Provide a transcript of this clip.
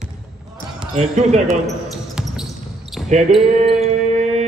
And 2 seconds. Cedric.